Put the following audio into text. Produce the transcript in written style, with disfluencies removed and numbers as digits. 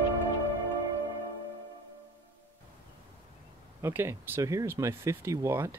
Okay, so here's my 50 watt